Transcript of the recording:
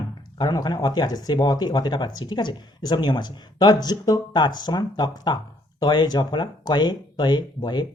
কারণ ওখানে অতে আছে, সেবতে অতেটা পাচ্ছি, ঠিক আছে, এসব নিয়ম আছে। তৎযুক্ত তাৎ সমান তক্তা, তয়ে জফলা কয়ে তয়ে বয়ে।